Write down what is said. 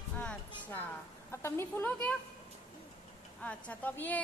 अच्छा, अब tummy full हो गया। अच्छा, तो अब ये।